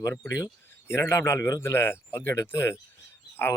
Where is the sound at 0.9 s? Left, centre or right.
Left.